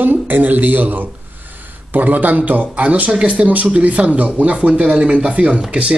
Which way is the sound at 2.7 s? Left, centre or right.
Right.